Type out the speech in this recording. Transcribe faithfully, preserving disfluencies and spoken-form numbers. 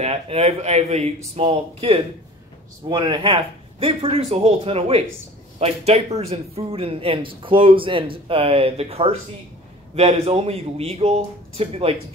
That, and I have, I have a small kid, one and a half. They produce a whole ton of waste, like diapers and food and, and clothes and uh, the car seat that is only legal to be like.